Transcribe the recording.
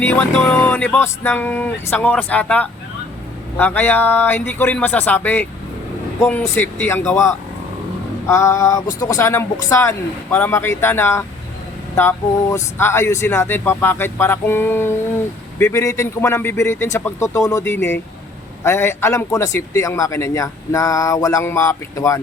Iniwan to ni boss ng isang oras ata. Kaya hindi ko rin masasabi kung safety ang gawa. Gusto ko sanang buksan para makita na, tapos aayusin natin, papakit para kung bibiritin ko man ang bibiritin sa pagtutono din eh, ay alam ko na safety ang makina niya na walang maapektuhan.